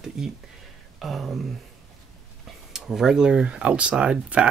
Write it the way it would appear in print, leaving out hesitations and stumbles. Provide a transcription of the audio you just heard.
To eat regular outside fast.